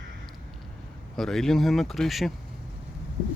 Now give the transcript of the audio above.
Рейлінги на криші.